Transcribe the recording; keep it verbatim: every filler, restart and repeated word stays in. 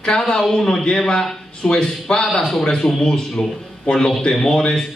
Cada uno lleva su espada sobre su muslo por los temores.